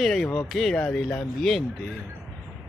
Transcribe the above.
Y rockera del ambiente.